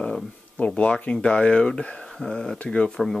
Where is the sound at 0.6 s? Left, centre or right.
Left.